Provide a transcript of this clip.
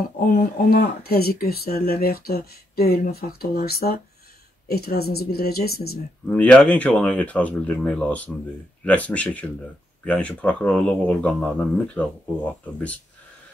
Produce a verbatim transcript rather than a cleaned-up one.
Onun ona təzyiq göstərilə və yaxud da döyülmə faktı olarsa, etirazınızı bildirəcəksinizmi? Yəqin ki, ona etiraz bildirmək lazımdır, rəsmi şəkildə. Yəni ki, prokurorluq orqanlarına mütləq o haqda biz.